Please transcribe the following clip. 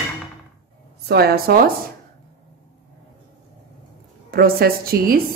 soya sauce, processed cheese.